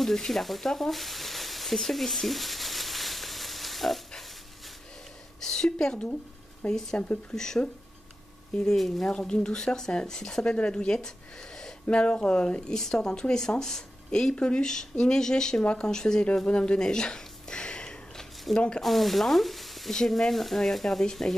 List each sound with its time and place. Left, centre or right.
0.0 s a sound: centre
5.4 s a sound: centre
5.9 s speech: left
6.7 s speech: centre
7.0 s speech: left
7.3 s speech: centre
8.7 s speech: centre
9.0 s speech: centre
16.4 s a sound: left
18.5 s speech: centre